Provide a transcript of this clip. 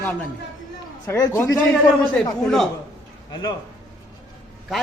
नाही मी. सगळ्या चुकीची कोणत्याही एरियामध्ये इन्फॉर्मेशन पूर्ण. हॅलो. काय?